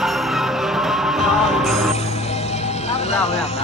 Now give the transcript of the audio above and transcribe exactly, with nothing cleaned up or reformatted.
पूरा हो जाता।